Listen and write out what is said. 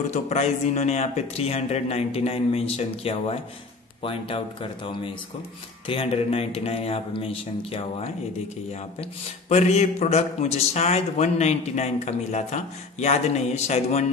तो प्राइस इन्होंने यहाँ पे 399 मेंशन किया हुआ है, पॉइंट आउट करता हूँ मैं इसको, 399 यहाँ पे मेंशन किया हुआ है, ये देखिए यहाँ पे। पर ये प्रोडक्ट मुझे शायद 199 का मिला था, याद नहीं है, शायद।